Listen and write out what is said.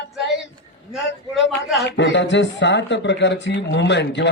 जाईल नळ पुढं मागं हलतील. पोटाचे 7 प्रकारची मुवमेंट किंवा.